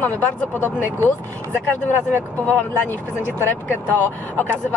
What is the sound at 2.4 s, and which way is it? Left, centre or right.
Speech, left.